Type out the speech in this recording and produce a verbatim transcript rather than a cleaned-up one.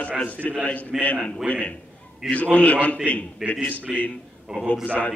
As civilized men and women is only one thing, the discipline of observing.